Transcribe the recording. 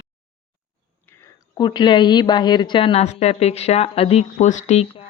कुठल्याही बाहेरच्या नाश्त्यापेक्षा अधिक पौष्टिक.